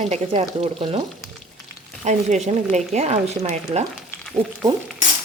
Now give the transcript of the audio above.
വെണ്ടയ്ക്ക ചേർത്ത് കൊടുക്കുന്നു. അതിനുശേഷം ഇതിലേക്ക് ആവശ്യമായിട്ടുള്ള ഉപ്പും.